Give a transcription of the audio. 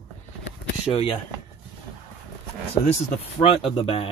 Show you. So this is the front of the bag.